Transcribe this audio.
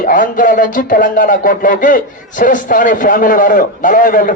ఆంధ్ర నుంచి తెలంగాణ కోర్టులోకి శిరస్థాని ఫ్యామిలీ వారు 40,000.